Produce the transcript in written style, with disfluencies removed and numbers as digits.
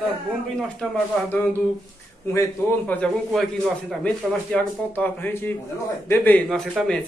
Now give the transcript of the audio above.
Das bombas e nós estamos aguardando um retorno, fazer alguma coisa aqui no assentamento para nós ter água potável para a gente beber no assentamento.